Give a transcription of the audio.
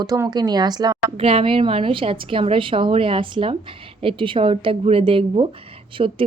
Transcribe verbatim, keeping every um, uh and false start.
প্রথম ওকে নিয়ে আসলাম। গ্রামের মানুষ, আজকে আমরা শহরে আসলাম, একটু শহরটা ঘুরে দেখব। সত্যি।